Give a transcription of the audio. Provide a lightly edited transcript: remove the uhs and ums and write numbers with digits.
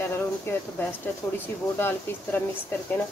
उनके तो बेस्ट है। थोड़ी सी वो डाल के इस तरह मिक्स करके ना।